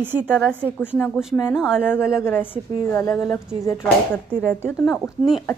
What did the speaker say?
इसी तरह से कुछ ना कुछ मैं ना अलग अलग रेसिपीज़, अलग अलग चीज़ें ट्राई करती रहती हूँ, तो मैं उतनी।